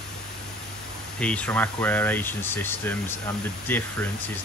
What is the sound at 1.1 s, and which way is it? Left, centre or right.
Speech, centre.